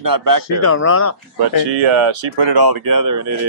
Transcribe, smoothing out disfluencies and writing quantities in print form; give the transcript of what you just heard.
Not back there. She done run off. But she put it all together, and it